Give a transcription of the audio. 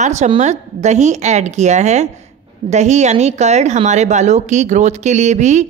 4 चम्मच दही ऐड किया है। दही यानी कर्ड हमारे बालों की ग्रोथ के लिए भी।